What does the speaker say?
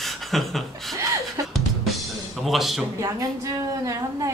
아무튼, 네, 넘어가시죠. 양현준을 한 달.